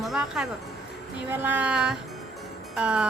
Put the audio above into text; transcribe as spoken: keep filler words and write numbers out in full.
มติว่าใครแบบมีเวลา เอ่อ